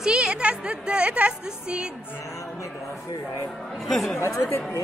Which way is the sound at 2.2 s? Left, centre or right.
Left.